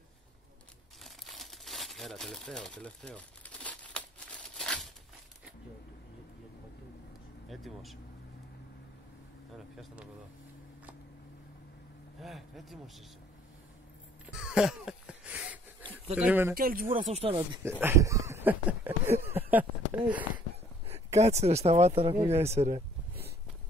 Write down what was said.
Έλα, τελευταίο, τελευταίο. Έτοιμος. Έλα, πιάσ' τον από εδώ. Έτοιμος είσαι. Περίμενε. Κι άλλη τσιμπούρα αυτός τώρα. Κάτσε ρε, σταμάτα να κουνιέσαι ρε.